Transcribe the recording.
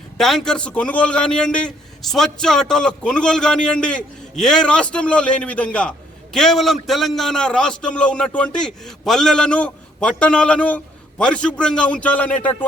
Tankers కొనుగోలు కానివ్వండి, స్వచ్ఛ ఆటోల కొనుగోలు కానివ్వండి, ఏ రాష్ట్రంలో లేని విధంగా కేవలం తెలంగాణ రాష్ట్రంలో ఉన్నటువంటి పల్లెలను, పట్టణాలను పరిశుభ్రంగా ఉంచాలనేటటువంటి.